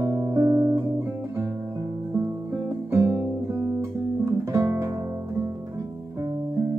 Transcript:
(no speech)